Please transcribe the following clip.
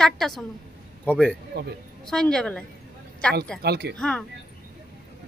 4টার সময়। কবে? কবে? সন্ধ্যাবেলায় 4টা। কালকে? হ্যাঁ।